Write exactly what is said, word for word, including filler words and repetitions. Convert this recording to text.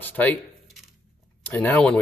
Tight. And now when we